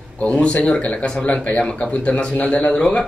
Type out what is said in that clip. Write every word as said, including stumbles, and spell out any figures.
Con un señor que la Casa Blanca llama capo internacional de la droga.